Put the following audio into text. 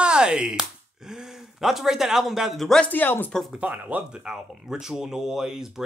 Not to rate that album badly. The rest of the album is perfectly fine. I love the album. Ritual Noise,